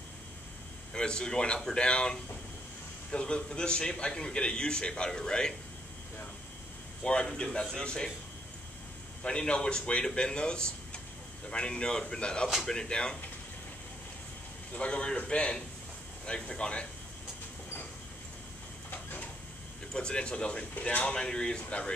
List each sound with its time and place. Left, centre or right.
0.9 s a man's voice: centre
7.0 s a man's voice: centre
9.2 s a man's voice: centre
14.7 s speech: left
19.9 s speech: centre